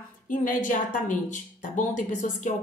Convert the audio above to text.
imediatamente, tá bom? Tem pessoas que